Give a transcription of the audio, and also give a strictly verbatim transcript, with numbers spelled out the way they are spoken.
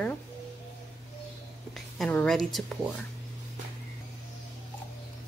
And we're ready to pour.